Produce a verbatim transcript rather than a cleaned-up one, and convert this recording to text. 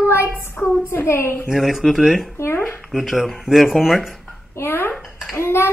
Like school today. You like school today? Yeah. Good job. Do you have homework? Yeah. And then.